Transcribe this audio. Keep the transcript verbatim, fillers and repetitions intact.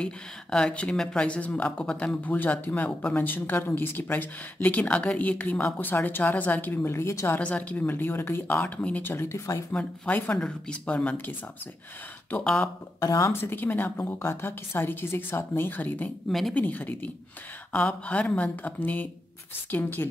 Actually मैं prices आपको पता है मैं भूल जाती हूँ, मैं ऊपर मेंशन कर दूँगी इसकी प्राइस। लेकिन अगर ये क्रीम आपको साढ़े चार हज़ार की भी मिल रही है, चार हज़ार की भी मिल रही है, और अगर ये आठ महीने चल रही थी five month five hundred rupees per month के हिसाब से, तो आप आराम से देखिए। मैंने आप लोगों को कहा था कि सारी चीज़ें एक साथ नहीं ख़रीदें, मैंने भी नहीं ख़रीदी। आप हर मंथ अपने स्किन के।